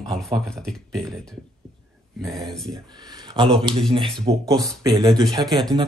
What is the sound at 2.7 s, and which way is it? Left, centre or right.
Speech, centre.